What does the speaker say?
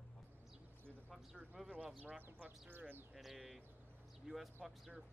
See the Puchster's moving. We'll have a Moroccan Puchster and a U.S. Puchster.